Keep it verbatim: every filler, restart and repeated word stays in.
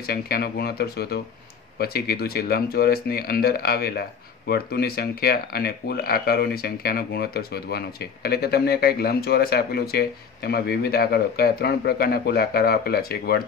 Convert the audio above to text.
સંખ્યાનો ગુણોત્તર શોધો. પછી કીધું છે લંબચોરસની અંદર આવેલા વર્તુળની સંખ્યા અને કુલ આકારોની સંખ્યાનો ગુણોત્તર શોધવાનો છે. એટલે કે તમને કંઈક લંબચોરસ આપેલું છે, તેમાં વિવિધ આકારો, કયા ત્રણ પ્રકારના કુલ આકારો આપેલા છે. એક વર્તુળ.